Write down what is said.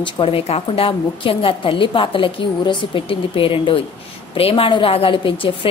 ఎంచుకోవడమే కాకుండా ముఖ్యంగా తల్లి పాత్రలకి ఊర్వశి పెట్టింది పేరండోయ్. ప్రేమానురాగాలు పెంచే.